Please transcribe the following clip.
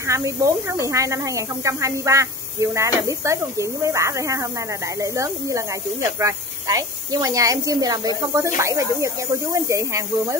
24 tháng 12 năm 2023. Chiều nay là biết tới công chuyện với mấy bả rồi ha. Hôm nay là đại lễ lớn cũng như là ngày chủ nhật rồi. Đấy, nhưng mà nhà em Chim thì làm việc không có thứ bảy và chủ nhật nha cô chú anh chị. Hàng vừa mới.